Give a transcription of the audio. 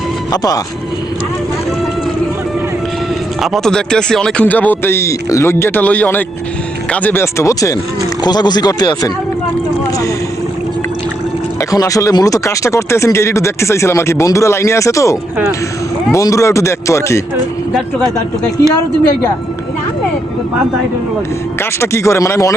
আপা, আপা তো দেখতে আসছি অনেকক্ষণ যাবত এই লজ্জাটা লইয়া অনেক কাজে ব্যস্ত, বুঝছেন, খোঁচাখুচি করতে আছেন। এখন আসলে মূলত কাজটা করতে আছেন কি একটু দেখতে চাইছিলাম আর কি। বন্ধুরা লাইনে আছে তো, বন্ধুরা একটু দেখতো আর কি। কি আর তুমি এইটা? কাজটা কি করে, মানে আমি অনেক।